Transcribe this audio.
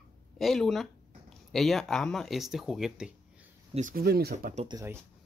Hey, Luna. Ella ama este juguete. Disculpen mis zapatotes ahí.